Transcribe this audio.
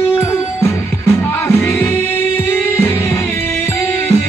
Akhir.